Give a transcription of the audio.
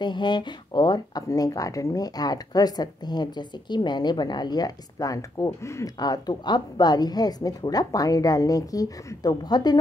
हैं और अपने गार्डन में ऐड कर सकते हैं, जैसे कि मैंने बना लिया इस प्लांट को। तो अब बारी है इसमें थोड़ा पानी डालने की। तो बहुत दिनों